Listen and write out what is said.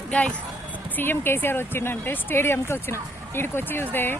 Guys, CM KCR వచ్చిందంటే స్టేడియంకి వచ్చిన. వీడికి వచ్చి చూస్తే.